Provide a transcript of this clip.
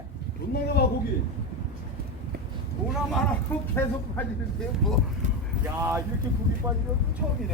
존나게 봐 고기. 보나마나 계속 빠지는데 뭐. 야, 이렇게 고기 빠지는 건 또 처음이네.